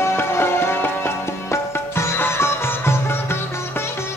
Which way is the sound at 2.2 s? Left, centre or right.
Left.